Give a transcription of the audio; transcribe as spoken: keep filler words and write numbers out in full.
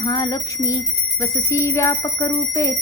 Mahalakshmi वससी व्यापकरूपे.